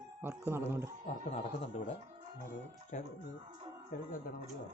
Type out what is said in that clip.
Work നടന്നുകൊണ്ട് work നടക്കുന്നുണ്ട് ഇവിടെ. ഒരു ഗണപതിയോ.